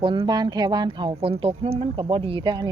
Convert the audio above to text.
ฝนหว่านแค่หว่านข้าว ฝนตกฮึมมันก็บ่ดี แต่อันนี้